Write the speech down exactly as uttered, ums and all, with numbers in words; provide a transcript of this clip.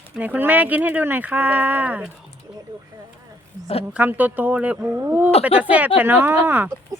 ไหนคุณแม่กินให้ดูหน่อยค่ะ กินให้ดูค่ะ โอ้คำโตๆเลยโอ้เป็นตาแซ่บแท้เนาะ